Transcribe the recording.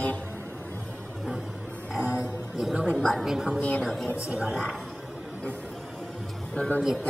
Em. Những lúc em bận em không nghe được thì em sẽ gọi lại. Luôn luôn nhiệt tình.